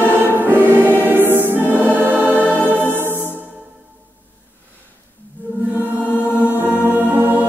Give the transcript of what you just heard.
Christmas.